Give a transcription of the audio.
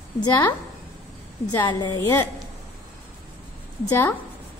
ජ ජලය. ජ.